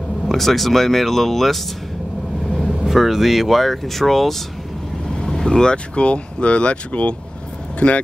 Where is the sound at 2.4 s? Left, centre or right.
Centre.